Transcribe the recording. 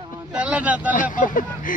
సర్లేనా, సర్లే.